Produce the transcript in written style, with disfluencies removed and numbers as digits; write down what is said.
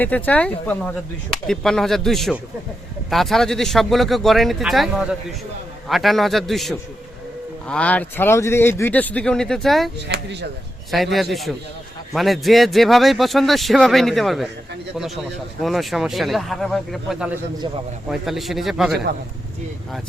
নিতে চায়? 53,200। 53,200। তাছাড়া যদি সবগুলোকে গড়ে নিতে চায়? 58,200। 58,200। আর ছাড়াও যদি এই দুইটা শুধু কেউ নিতে চায়? 37,000। 37,200। মানে যে যেভাবেই পছন্দ সেভাবেই নিতে পারবে, কোনো সমস্যা নেই। কোনো সমস্যা নেই। এগুলো হাটের বাইরে 45-এর নিচে পাবে না। 45-এর নিচে পাবে না। পাবে না। আচ্ছা।